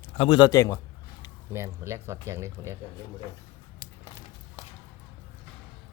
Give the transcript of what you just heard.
เอามือต่อแจ้งวะ แม่นมื้อแรกสอดแจงเลยมื้อแรก อย่างนี้หมดเลย